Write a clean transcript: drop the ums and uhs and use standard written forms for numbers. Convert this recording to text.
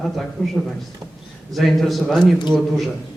A tak, proszę Państwa, zainteresowanie było duże.